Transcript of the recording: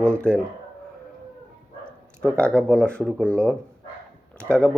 বলতেন। তো কাকা বলা শুরু করলো। কাকা।